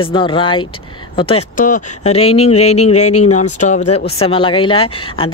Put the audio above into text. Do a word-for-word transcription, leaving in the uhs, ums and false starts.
Is not right. তো এক তো raining, raining, raining non stop, সেমা লাগাইলা। And.